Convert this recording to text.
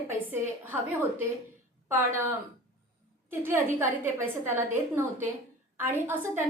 पैसे हवे होते, पण तिथले अधिकारी ते पैसे त्याला देत नव्हते आणि असं त्यांनी.